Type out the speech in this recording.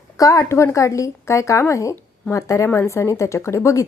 का आठवण काढली? काय काम आहे? म्हाताऱ्या माणसाने त्याच्याकडे बघितलं.